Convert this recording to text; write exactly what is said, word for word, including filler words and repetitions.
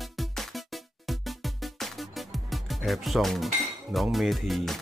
แอบส่องน้องเมธี